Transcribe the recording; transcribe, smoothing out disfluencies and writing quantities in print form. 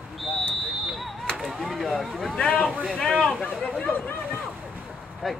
Hey, give me We're down, we're down. Hey.